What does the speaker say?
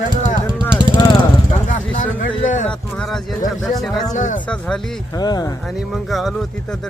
श्री संत एकनाथ महाराज यांच्या दर्शनाची इच्छा झाली आणि मग आलो तिथं.